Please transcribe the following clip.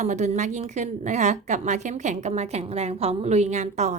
มดุลมากยิ่งขึ้นนะคะ กลับมาเข้มแข็งกลับมาแข็งแรงพร้อมลุยงานต่อ